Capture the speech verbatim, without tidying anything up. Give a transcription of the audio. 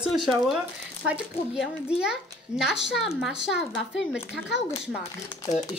Zuschauer. Heute probieren wir Nascha Mascha Waffeln mit Kakaogeschmack. Äh, ich